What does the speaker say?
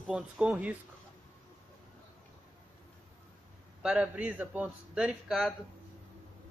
Pontos com risco. Para-brisa, pontos danificado.